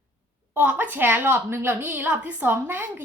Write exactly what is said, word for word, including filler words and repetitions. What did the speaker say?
ออกมาแฉรอบหนึ่งแล้วนี่รอบที่สองนางก็